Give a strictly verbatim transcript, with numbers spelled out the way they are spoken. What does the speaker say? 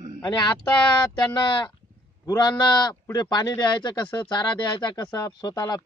आणि आता त्यांना गुरांना पुढे पाणी द्यायचं कसं, चारा द्यायचा कसा, स्वतःला.